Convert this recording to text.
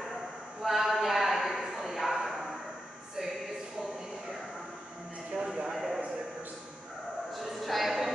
Well, yeah, it's called a Yako. So you just hold into your arm and then Kelly Yako is that person? Just try it.